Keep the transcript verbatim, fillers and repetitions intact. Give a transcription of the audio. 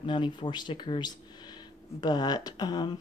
ninety-four stickers, but um,